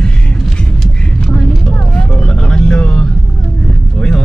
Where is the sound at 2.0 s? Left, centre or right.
Left.